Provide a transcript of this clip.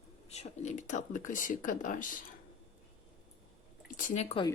Şöyle bir tatlı kaşığı kadar içine koyuyorum.